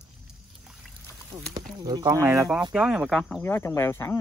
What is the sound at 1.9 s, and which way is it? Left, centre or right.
Speech, centre.